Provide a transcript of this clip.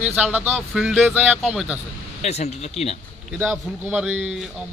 এই চালটা তো ফিল্ডে যায় কম হইতাছে। এই সেন্টারটা কি না? এটা ফুলকুমারী।